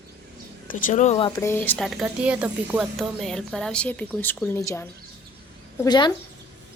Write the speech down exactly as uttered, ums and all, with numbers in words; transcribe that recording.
તો ચલો, હવે આપણે સ્ટાર્ટ કરી દઈએ. તો પીકુ આજ તો અમે હેલ્પ કરાવશે. પીકુ સ્કૂલની જાન. પીકુ જાન.